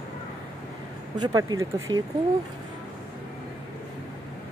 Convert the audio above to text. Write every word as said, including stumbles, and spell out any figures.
Уже попили кофейку.